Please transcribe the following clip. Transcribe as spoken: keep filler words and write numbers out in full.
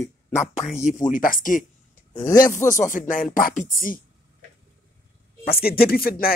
N'a prié pour lui parce que rêve François Fednaelle pas petit. Parce que depuis Fednaelle.